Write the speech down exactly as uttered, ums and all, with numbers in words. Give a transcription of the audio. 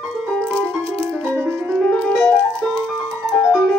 (no speech)